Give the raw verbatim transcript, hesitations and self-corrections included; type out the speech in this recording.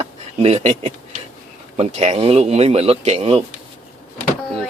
เหนื่อย มันแข็งลูกไม่เหมือนรถเก๋งลูก โอ้ย